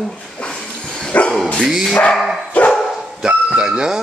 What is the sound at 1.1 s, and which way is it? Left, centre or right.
Dog, left.